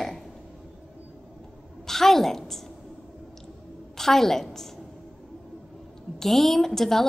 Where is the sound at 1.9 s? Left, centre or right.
Centre.